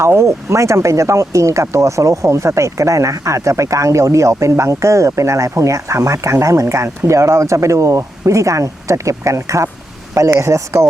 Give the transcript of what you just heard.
เขาไม่จำเป็นจะต้องอิงกับตัว Solo Homestead ก็ได้นะ อาจจะไปกางเดี่ยวๆ เป็นบังเกอร์ เป็นอะไรพวกนี้สามารถกางได้เหมือนกัน เดี๋ยวเราจะไปดูวิธีการจัดเก็บกันครับ ไปเลย let's go.